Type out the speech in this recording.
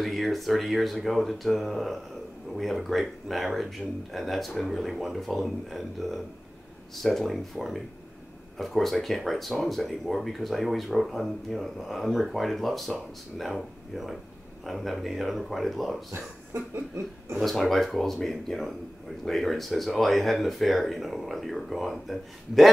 Years, 30 years ago, that we have a great marriage, and that's been really wonderful and settling for me. Of course, I can't write songs anymore because I always wrote unrequited love songs. And now, you know, I don't have any unrequited loves. Unless my wife calls me, you know, later and says, "Oh, I had an affair, you know, while you were gone." Then